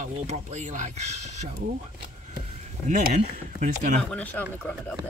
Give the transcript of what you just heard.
Wall properly, like show. And then we're just gonna. You might want to show them the grommet up there.